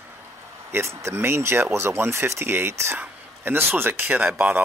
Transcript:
If the main jet was a 158, and this was a kit I bought